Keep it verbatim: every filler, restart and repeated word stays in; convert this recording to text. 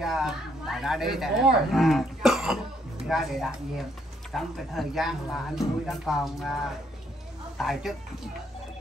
Đã ra đây để ra để đảm nhiệm trong cái thời gian mà anh Vui đang còn tại chức.